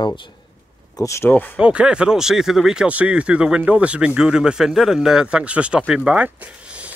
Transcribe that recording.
Good stuff. Okay, if I don't see you through the week, I'll see you through the window. This has been Guru Mafinda, and thanks for stopping by.